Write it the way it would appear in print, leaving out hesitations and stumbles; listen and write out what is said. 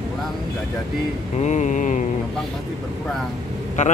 Pulang nggak jadi, penumpang pasti berkurang. Karena